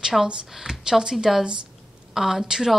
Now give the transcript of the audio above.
Chelsea does $2.